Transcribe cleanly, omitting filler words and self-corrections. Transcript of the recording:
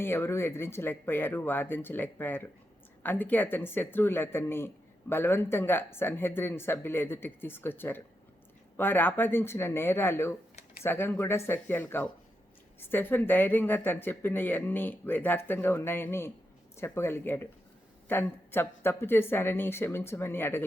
ఎవరూ ఎదిరించలేకపోయారు, వాదించలేకపోయారు. అందుకే అతని శత్రువులు అతన్ని బలవంతంగా సన్హెద్రిన్ సభ్యుల ఎదుటికి తీసుకొచ్చారు. వారు ఆపాదించిన నేరాలు సగం కూడా సత్యాలు కావు. స్టెఫెన్ ధైర్యంగా తను చెప్పినవన్నీ యథార్థంగా ఉన్నాయని చెప్పగలిగాడు. తను తప్పు చేశానని క్షమించమని.